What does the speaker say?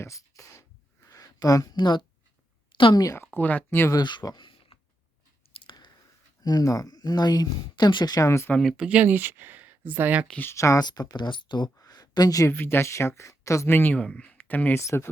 Jest. Bo no to mi akurat nie wyszło. No i tym się chciałem z wami podzielić. Za jakiś czas po prostu będzie widać, jak to zmieniłem. Te miejsce.